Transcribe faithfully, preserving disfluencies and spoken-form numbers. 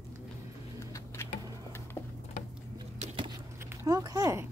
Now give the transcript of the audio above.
Okay.